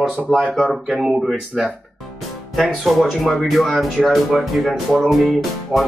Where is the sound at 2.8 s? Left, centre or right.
Centre.